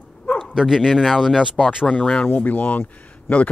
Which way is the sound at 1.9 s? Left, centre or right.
Left.